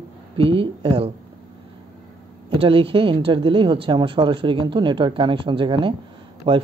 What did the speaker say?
এটা লিখে এন্টার দিলেই হচ্ছে আমার সরাসরি কিন্তু নেটওয়ার্ক কানেকশন যেখানে।